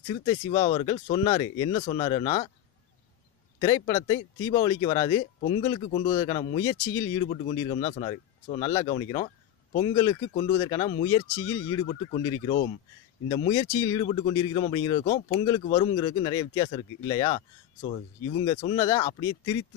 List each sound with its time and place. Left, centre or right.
0.3 s speech: centre
3.6 s speech: centre